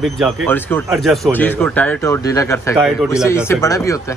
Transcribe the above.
जाके और इसको एडजस्ट हो जाएगा, को टाइट और ढीला कर सकते हैं। टाइट और ढीला। इससे बड़ा भी होता है।